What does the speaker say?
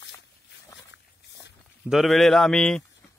दरवेळेला आम्ही.